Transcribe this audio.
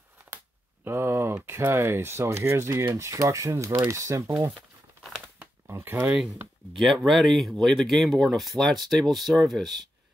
Okay, so here's the instructions. Very simple. Okay, get ready. Lay the game board on a flat, stable surface.